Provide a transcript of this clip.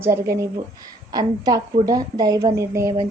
జరగనివ్వు. అంతా కూడా దైవ నిర్ణయం అని.